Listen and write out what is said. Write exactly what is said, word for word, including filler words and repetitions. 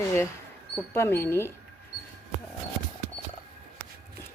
குப்பைமேனி.